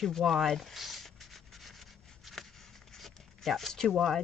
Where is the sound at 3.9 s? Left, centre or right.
Centre.